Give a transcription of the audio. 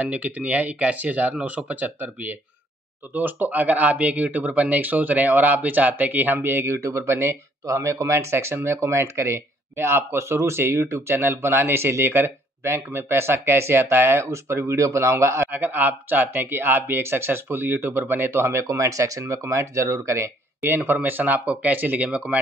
कितनी है, 81,975 रुपये। तो दोस्तों अगर आप भी एक यूट्यूबर बनने की सोच रहे हैं और आप भी चाहते हैं कि हम भी एक यूट्यूबर बने तो हमें कमेंट सेक्शन में कमेंट करें। मैं आपको शुरू से यूट्यूब चैनल बनाने से लेकर बैंक में पैसा कैसे आता है उस पर वीडियो बनाऊंगा। अगर आप चाहते हैं कि आप भी एक सक्सेसफुल यूट्यूबर बने तो हमें कमेंट सेक्शन में कमेंट ज़रूर करें। ये इन्फॉर्मेशन आपको कैसी लगी हमें कमेंट।